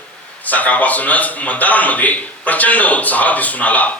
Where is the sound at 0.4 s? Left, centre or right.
Left.